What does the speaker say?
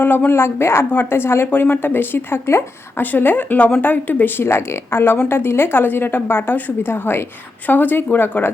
লবণ লাগবে। আর ভর্তায় ঝালের পরিমাণটা বেশি থাকলে আসলে লবণটাও একটু বেশি লাগে। আর লবণটা দিলে কালো জিরাটা বাটাও সুবিধা হয়, সহজেই গুঁড়া করা।